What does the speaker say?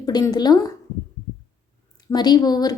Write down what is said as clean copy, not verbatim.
ఇప్పుడు ఇందులో మరీ ఓవర్.